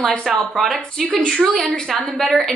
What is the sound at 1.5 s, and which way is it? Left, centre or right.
Speech, left.